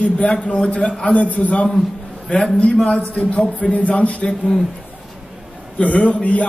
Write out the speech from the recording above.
Die Bergleute alle zusammen werden niemals den Kopf in den Sand stecken, gehören hier.